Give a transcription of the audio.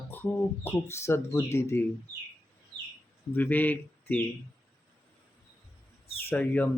खूप खूप सद्बुद्धी दे, विवेक दे, संयम.